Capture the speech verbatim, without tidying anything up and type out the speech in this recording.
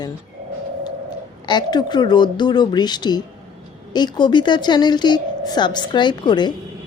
এক টুকরো রোদ্দুর ও বৃষ্টি এই কবিতার চ্যানেলটি সাবস্ক্রাইব করে।